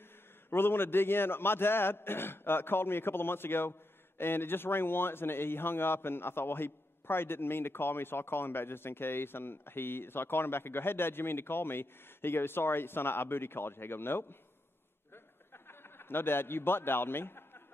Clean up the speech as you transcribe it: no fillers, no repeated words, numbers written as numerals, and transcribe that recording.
I really want to dig in. My dad called me a couple of months ago, and it just rang once, and he hung up, and I thought, well, he probably didn't mean to call me, so I'll call him back just in case. So I called him back and go, hey, Dad, you mean to call me? He goes, sorry, son, I booty called you. I go, nope. No, Dad, you butt dialed me.